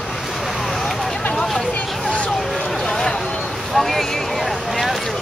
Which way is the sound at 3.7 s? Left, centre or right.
Centre.